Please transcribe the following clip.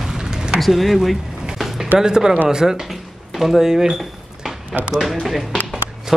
No se ve, güey. ¿Estás listo para conocer dónde vive actualmente?